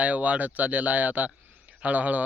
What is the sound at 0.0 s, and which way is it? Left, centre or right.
Speech, right.